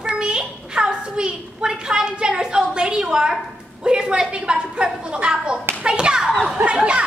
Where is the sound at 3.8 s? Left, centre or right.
Centre.